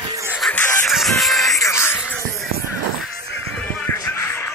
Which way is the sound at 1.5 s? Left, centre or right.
Left.